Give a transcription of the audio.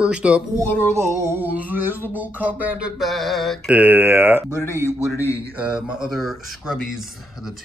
First up, what are those? Is the Bootcut Bandit back? Yeah. Woody, my other scrubbies, the